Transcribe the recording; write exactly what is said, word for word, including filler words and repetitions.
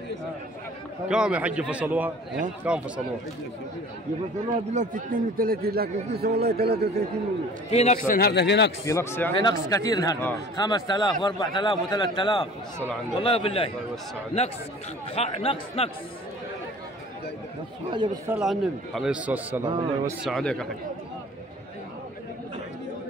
كم يا حج فصلوها؟ كم فصلوها؟ يفصلوها دلوقتي اثنين وثلاثين، لكن رخيصة والله ثلاثة وثلاثين ونص. في نقص النهارده، في نقص، في نقص يعني؟ في نقص كثير النهارده. آه. خمسة آلاف وأربعة آلاف وثلاثة آلاف. الصلاة على النبي. والله بالله الله يوسع عليك. نقص خ... نقص نقص. بس حاجة بالصلاة على النبي. عليه الصلاة والسلام. الله يوسع عليك يا حج.